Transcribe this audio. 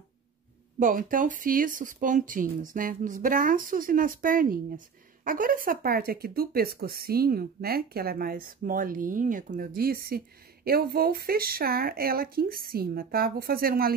Bom, então, fiz os pontinhos, né? Nos braços e nas perninhas. Agora, essa parte aqui do pescocinho, né? Que ela é mais molinha, como eu disse, eu vou fechar ela aqui em cima, tá? Vou fazer uma